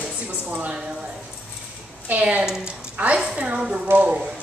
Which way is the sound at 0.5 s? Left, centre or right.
Right.